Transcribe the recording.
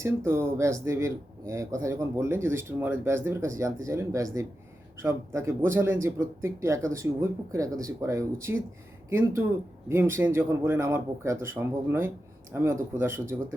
তো ব্যাসদেবের কথা যখন বললেন, যুধিষ্ঠির মহারাজ ব্যাসদেবের কাছে জানতে চাইলেন, ব্যাসদেব সব তাকে বোঝালেন যে প্রত্যেকটি একাদশী উভয় পক্ষের একাদশী করাই উচিত। কিন্তু ভীমসেন যখন বললেন আমার পক্ষে এত সম্ভব নয়, আমি অত ক্ষুধা সহ্য করতে